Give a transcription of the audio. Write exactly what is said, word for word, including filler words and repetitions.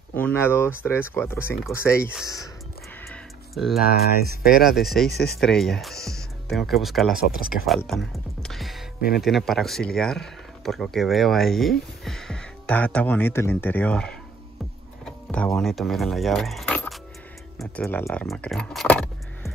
Una, dos, tres, cuatro, cinco, seis. La esfera de seis estrellas. Tengo que buscar las otras que faltan. Miren, tiene para auxiliar, por lo que veo ahí. Está, está bonito el interior. Está bonito, miren la llave. Esta es la alarma, creo.